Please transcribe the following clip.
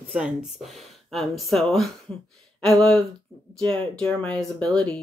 Sense. So I love Jeremiah's ability.